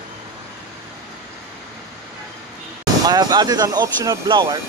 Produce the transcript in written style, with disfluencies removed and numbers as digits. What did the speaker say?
I have added an optional blower.